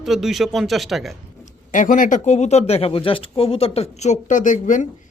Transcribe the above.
250 টাকায়। এখন একটা কবুতর দেখাবো, জাস্ট কবুতরটার চোখটা দেখবেন।